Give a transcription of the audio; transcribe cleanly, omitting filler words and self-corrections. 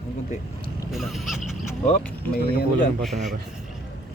Ang kunti. Okay lang. Hop, may ano dyan. Ng bata nga ba?